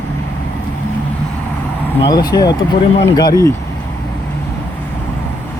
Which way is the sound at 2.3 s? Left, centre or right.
Centre.